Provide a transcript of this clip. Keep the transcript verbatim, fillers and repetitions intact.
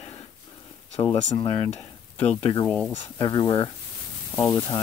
So lesson learned, build bigger walls everywhere, all the time.